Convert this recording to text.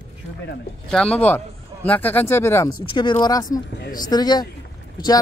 Shu beraman. Kami bor. Naqqa qancha beramiz? 3 ga berib yuborasizmi? Shitiriga?